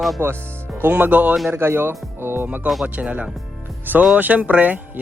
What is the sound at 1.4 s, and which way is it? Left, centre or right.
Speech, right.